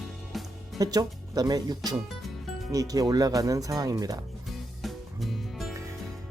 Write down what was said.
했죠? 그 다음에 6층 이렇게 올라가는 상황입니다.